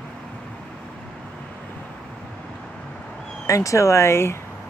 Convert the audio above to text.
Until I